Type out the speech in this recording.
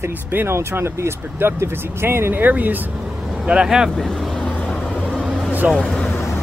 That he's been on, trying to be as productive as he can in areas that I have been. So.